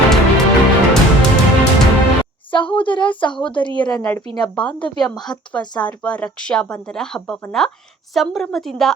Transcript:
ಸಹೋದರ ಸಹೋದರಿಯರ ನಡುವಿನ ಬಾಂಧವ್ಯ ಮಹತ್ವ ಸಾರುವ ರಕ್ಷಾಬಂಧನ ಹಬ್ಬವನ್ನ ಸಂಭ್ರಮದಿಂದ.